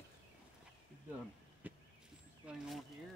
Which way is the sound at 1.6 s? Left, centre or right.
Centre.